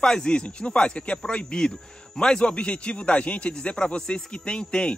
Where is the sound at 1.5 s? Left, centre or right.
Centre.